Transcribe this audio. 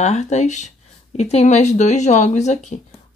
Cartas e tem mais dois jogos aqui.